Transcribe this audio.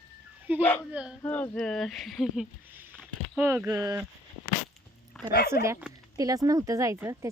हो ग, हो ग. तर असू द्या, तिलाच नव्हतं जायचं.